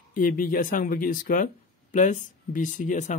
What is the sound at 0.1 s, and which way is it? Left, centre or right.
Speech, left.